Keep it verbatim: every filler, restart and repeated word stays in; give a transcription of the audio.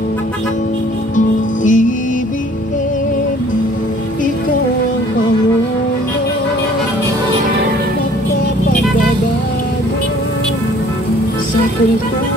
E B M, ikaw ang Pangulo, magpapagbabago sa kultura.